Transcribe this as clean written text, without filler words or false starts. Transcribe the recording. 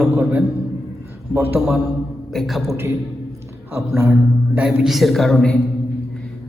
করবেন। বর্তমান প্রেক্ষাপটে আপনার ডায়াবেটিসের কারণে।